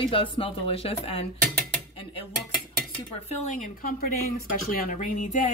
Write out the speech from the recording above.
It does smell delicious, and it looks super filling and comforting, especially on a rainy day.